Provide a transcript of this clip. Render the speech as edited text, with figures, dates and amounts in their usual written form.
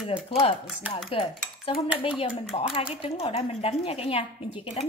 The club is not good. So hôm nay bây giờ mình bỏ hai cái trứng vào đây mình đánh nha cả nhà. Mình chỉ cái đánh.